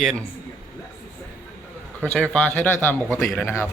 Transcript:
เย็น เครื่องใช้ไฟฟ้าใช้ได้ตามปกติเลยนะครับ